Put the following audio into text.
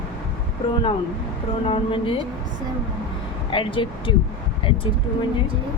Pronoun. Pronoun म्हणजे? सर्वनाम. Adjective. Adjective म्हणजे?